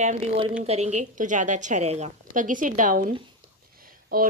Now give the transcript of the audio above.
Time deworming करेंगे तो ज़्यादा अच्छा रहेगा। पग्गी सिट डाउन। और।